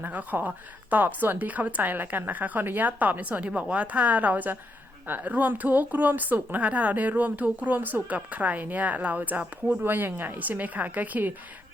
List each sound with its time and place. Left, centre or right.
0.0 s a woman's voice: right